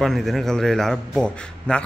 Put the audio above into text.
G'ildiраklari bor. Narx.